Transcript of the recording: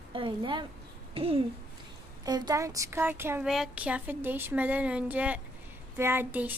Öyle. Evden çıkarken veya kıyafet değişmeden önce veya.